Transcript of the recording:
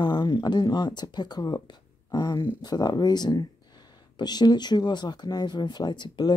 I didn't like to pick her up for that reason. But she literally was like an overinflated balloon.